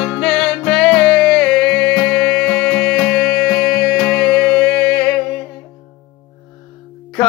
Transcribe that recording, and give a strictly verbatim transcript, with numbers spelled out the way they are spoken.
And me.